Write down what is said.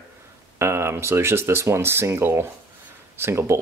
So there's just this one single bolt.